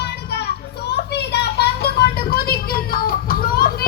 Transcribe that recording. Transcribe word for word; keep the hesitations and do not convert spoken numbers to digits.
കാണുക, സോഫി ഇതാ പന്ത് കൊണ്ട് കുതിക്കുന്നു. സോഫി.